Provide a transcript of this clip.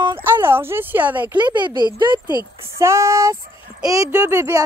Alors, je suis avec les bébés de Texas et deux bébés.